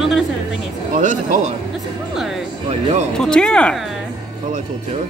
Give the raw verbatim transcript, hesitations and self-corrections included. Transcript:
I'm gonna say the thing is. Oh, that's a holo. That's a holo. Oh, yo. Torterra. Holo Torterra.